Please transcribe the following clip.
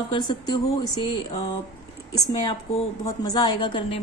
कर सकते हो इसे, इसमें आपको बहुत मज़ा आएगा करने।